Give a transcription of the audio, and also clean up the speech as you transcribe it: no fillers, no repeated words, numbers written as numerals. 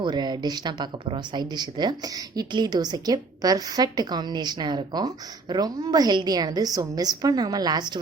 ஒரு டிஷ் தான் பார்க்க போகிறோம். சைட் டிஷ் இது. இட்லி தோசைக்கு பெர்ஃபெக்ட் காம்பினேஷனாக இருக்கும். ரொம்ப ஹெல்த்தியானது. ஸோ மிஸ் பண்ணாமல் லாஸ்ட்.